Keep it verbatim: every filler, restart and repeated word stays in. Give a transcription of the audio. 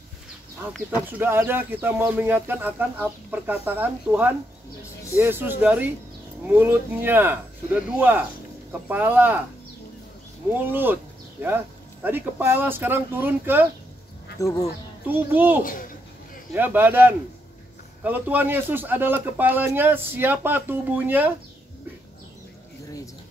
Alkitab sudah ada, kita mau mengingatkan akan perkataan Tuhan Yesus dari mulutnya. Sudah dua, kepala, mulut, ya. Tadi kepala, sekarang turun ke Tubuh. Tubuh, ya, badan. Kalau Tuhan Yesus adalah kepalanya, siapa tubuhnya? Gereja.